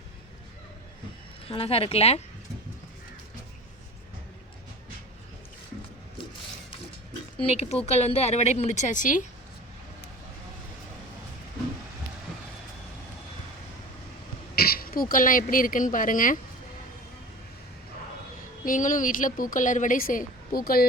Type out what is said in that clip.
அழகாக இருக்குல்ல? இன்றைக்கி பூக்கள் வந்து அறுவடை முடிச்சாச்சு. பூக்கள்லாம் எப்படி இருக்குன்னு பாருங்கள். நீங்களும் வீட்டில் பூக்கள் அறுவடை பூக்கள்.